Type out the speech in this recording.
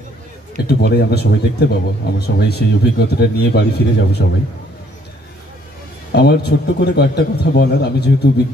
একটু পরেই আমরা সবাই দেখতে পাবো, আমরা সবাই সেই অভিজ্ঞতাটা নিয়ে বাড়ি ফিরে যাব সবাই। আমার ছোট্ট করে কয়েকটা কথা বলার, আমি যেহেতু।